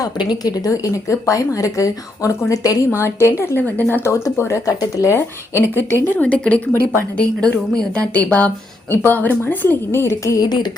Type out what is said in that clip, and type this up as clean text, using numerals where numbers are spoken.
அப்படின்னு கேட்டதும் எனக்கு பயமா இருக்கு. உனக்கு ஒன்று தெரியுமா, டெண்டர்ல வந்து நான் தோத்து போற கட்டத்துல எனக்கு டெண்டர் வந்து கிடைக்கும்படி பண்ணது என்னோட ரோமியோ தான் தீபா. இப்போ அவர் மனசுல என்ன இருக்கு ஏது இருக்கு.